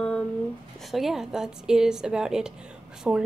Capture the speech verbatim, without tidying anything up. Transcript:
Um, so yeah, that is about it for